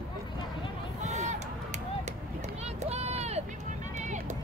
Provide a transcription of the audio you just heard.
Come on, club! 3 more minutes.